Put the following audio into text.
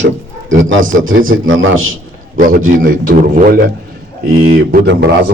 19:30 на наш благодійний тур "Воля". І будемо разом.